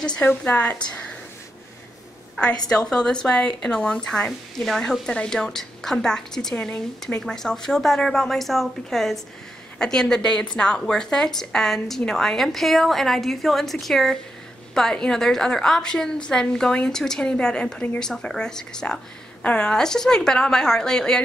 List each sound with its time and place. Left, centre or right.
0.2 s speech: centre
2.7 s a woman's voice: centre